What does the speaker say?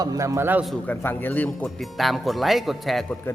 นำมาเล่าสู่กันฟังอย่าลืมกดติดตามกดไลค์กดแชร์กดกระ